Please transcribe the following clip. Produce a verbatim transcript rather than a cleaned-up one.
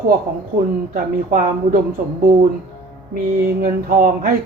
ครัวของคุณจะมีความอุดมสมบูรณ์ มีเงินทองให้